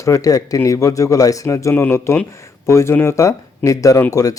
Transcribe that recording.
Authority একটি নির্ভরযোগ্য লাইসেন্সের জন্য নতুন প্রয়োজনীয়তা নির্ধারণ করেছে।